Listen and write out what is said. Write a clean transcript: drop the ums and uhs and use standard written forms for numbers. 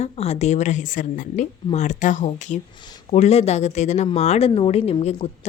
ಆ ದೇವರ ಹೆಸರಿನಲ್ಲಿ ಮಾಡ್ತಾ ಹೋಗಿ, ಒಳ್ಳೆಯದಾಗುತ್ತೆ. ಇದನ್ನು ಮಾಡಿ ನೋಡಿ, ನಿಮಗೆ ಗೊತ್ತಾಗುತ್ತೆ.